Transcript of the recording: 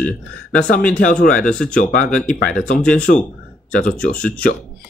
那上面跳出来的是98跟100的中间数，叫做99。